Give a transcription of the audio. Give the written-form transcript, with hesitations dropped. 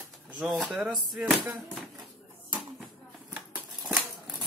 Желтая расцветка.